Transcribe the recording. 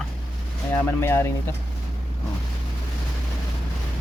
Mayaman may-ari nito. Oh.